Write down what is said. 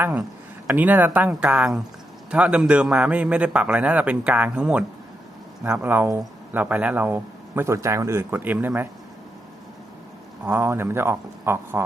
อันนี้น่าจะตั้งกลาง ถ้าเดิมๆมาไม่ได้ปรับอะไรน่าจะเป็นกลางทั้งหมด นะครับ เราไปแล้วเราไม่สนใจคนอื่นกด M ได้ไหม อ๋อเดี๋ยวมันจะออกขอบ